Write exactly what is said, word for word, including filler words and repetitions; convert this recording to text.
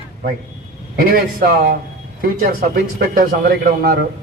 Right. Anyways, future sub inspectors అందరూ ఇక్కడ ఉన్నారు.